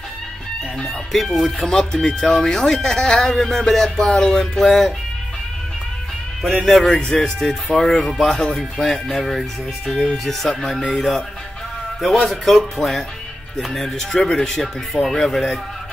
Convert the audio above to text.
And people would come up to me telling me, oh yeah, I remember that bottling plant. But it never existed. Far River Bottling Plant never existed. It was just something I made up. There was a Coke plant in a distributorship in Fall River that